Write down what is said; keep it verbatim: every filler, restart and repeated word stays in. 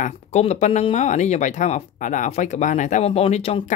គុំតែប៉ុណ្្នឹងមកអានេះយើងបាច់ថែមដាក់ effect ក៏បានដែរតែបងប្អូននេះចង់កាត់។